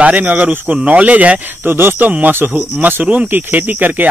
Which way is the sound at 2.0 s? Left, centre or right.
Right.